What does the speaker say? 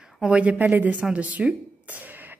On voyait pas les dessins dessus.